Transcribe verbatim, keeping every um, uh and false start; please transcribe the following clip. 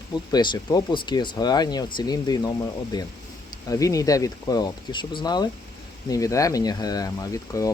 Тут пише: пропуски згорання в циліндрі номер один. Він йде від коробки, щоб знали. Не від ременя Г Р М, а від коробки.